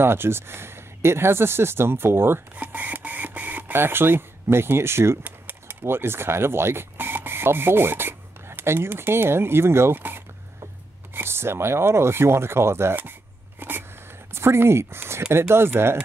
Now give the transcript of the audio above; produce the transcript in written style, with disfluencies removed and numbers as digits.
Notches, it has a system for actually making it shoot what is kind of like a bullet. And you can even go semi-auto if you want to call it that. It's pretty neat. And it does that.